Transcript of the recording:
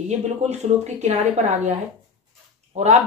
ये बिल्कुल स्लोप के किनारे पर आ गया है। और आप